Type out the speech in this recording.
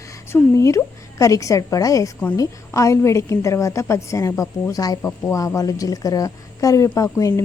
So మీరు కర్రీకి సరిపడా వేసుకోండి. ఆయిల్ వేడెక్కిన తర్వాత పచ్చిశనగపప్పు, సాయిపప్పు, ఆవాలు, జీలకర్ర, కరివేపాకు, ఎండు.